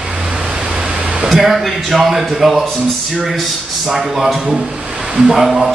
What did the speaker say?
Apparently, John had developed some serious psychological and biological.